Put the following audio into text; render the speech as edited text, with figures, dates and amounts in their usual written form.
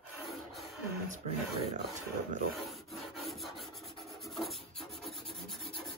And let's bring it right out to the middle.